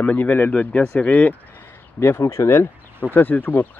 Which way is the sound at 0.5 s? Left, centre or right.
Left.